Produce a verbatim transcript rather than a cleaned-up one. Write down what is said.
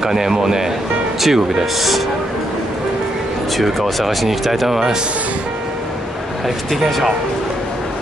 かね、もうね、中国です。中華を探しに行きたいと思います。はい、切っていきましょう。